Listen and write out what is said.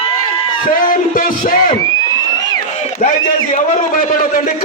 Same to same. దయచేసి ఎవరు భయపడొద్దండి.